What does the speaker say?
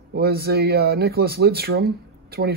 Was a Nicholas Lidstrom,